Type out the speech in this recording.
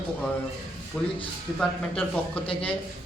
Police ডিপার্টমেন্টের পক্ষ থেকে।